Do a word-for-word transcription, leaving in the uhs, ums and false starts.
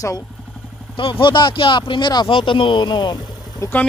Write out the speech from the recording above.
Então, vou dar aqui a primeira volta no, no, no caminhão.